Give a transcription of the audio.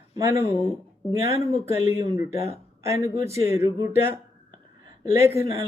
మనము జ్ఞానము కలిగి ఉండుట, ఆయన గురించి ఎరుగుట, లేఖనాల.